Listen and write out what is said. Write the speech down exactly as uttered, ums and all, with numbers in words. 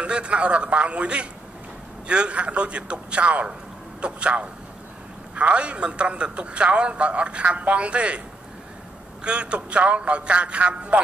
ទេថ្នាក់រដ្ឋបាលមួយនេះយើងហាក់ដូចជាទុកចោលទុកចោលហើយមិនត្រឹមតែទុកចោលដោយអត់ខាតបង់ទេ គឺទុកចោលដោយការខាតបង់។